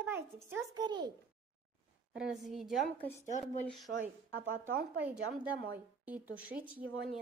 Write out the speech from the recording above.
Давайте, все скорей. Разведем костер большой, а потом пойдем домой, и тушить его не.